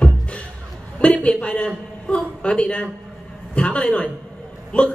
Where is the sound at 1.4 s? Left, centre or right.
Left.